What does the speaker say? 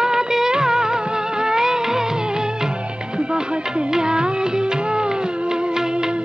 आए, बहुत याद आए।